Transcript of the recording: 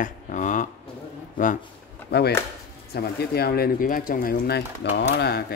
Đó. Vâng, bác về. Sản phẩm tiếp theo lên quý bác trong ngày hôm nay đó là cái.